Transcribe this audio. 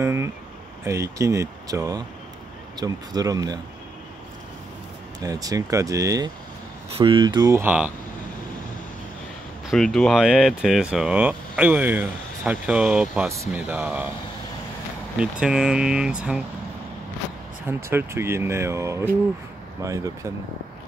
있긴 있죠. 좀 부드럽네요. 네, 지금까지 불두화에 대해서 아이고 살펴보았습니다. 밑에는 산철쭉이 있네요. 많이도 폈네.